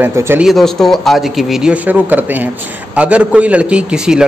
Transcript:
तो चलिए दोस्तों, आज की वीडियो शुरू करते हैं। अगर कोई लड़की किसी